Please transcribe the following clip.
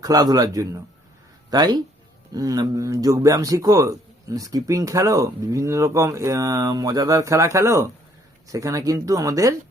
খেলাধুলার জন্য। তাই যোগব্যায়াম শিখো, স্কিপিং খেলো, বিভিন্ন রকম মজাদার খেলা খেলো, সেখানে কিন্তু আমাদের।